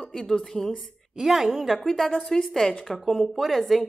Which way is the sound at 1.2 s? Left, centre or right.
Centre.